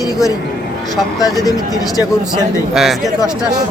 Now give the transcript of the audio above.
বিক্রি করি সপ্তাহে যদি আমি 30টা গরু সেল দিই, আজকে 10টা।